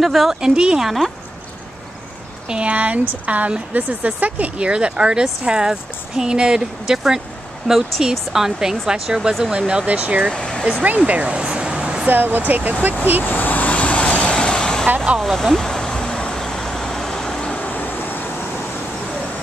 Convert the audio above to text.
Randallville, Indiana. And this is the second year that artists have painted different motifs on things. Last year was a windmill, this year is rain barrels. So we'll take a quick peek at all of them.